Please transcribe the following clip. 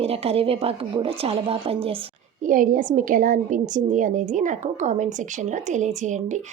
కరివేపాకు కూడా చాలా బాగా పనిచేస్తుంది. ఈ ఐడియాస్ మీకు ఎలా అనిపించింది అనేది నాకు కామెంట్ సెక్షన్లో తెలియచేయండి.